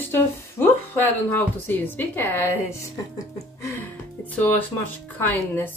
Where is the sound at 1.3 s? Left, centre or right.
Left.